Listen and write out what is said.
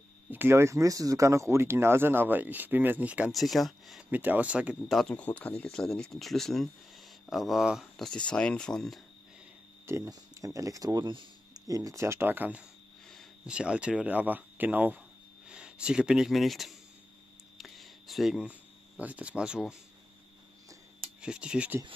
Ich glaube, ich müsste sogar noch original sein, aber ich bin mir jetzt nicht ganz sicher mit der Aussage. Den Datumcode kann ich jetzt leider nicht entschlüsseln, aber das Design von den Elektroden ähnelt sehr stark an eine sehr alte Röhre, aber genau sicher bin ich mir nicht. Deswegen lasse ich das mal so 50-50.